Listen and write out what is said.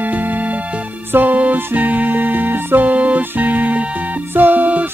嗦西嗦西嗦。